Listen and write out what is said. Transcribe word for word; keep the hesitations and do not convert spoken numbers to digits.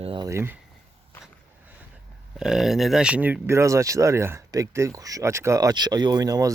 Alayım. Ee, neden şimdi biraz açlar ya. Pek de kuş aç, aç ayı oynamaz.